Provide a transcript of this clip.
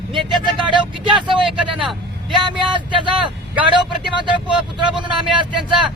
नेत्याचं गाढव किती असावं एखाद्यानं, ते आम्ही आज त्याचा गाढव प्रतिमा पुतळा बनवून आम्ही आज त्यांचा.